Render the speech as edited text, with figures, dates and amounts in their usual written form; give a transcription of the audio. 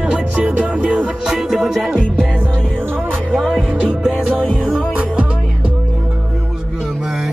What you gon' do? If I drop these bands on you, these bands on you. It was good, man.